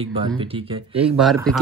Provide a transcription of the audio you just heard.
एक बार पे, ठीक है, एक बार पे।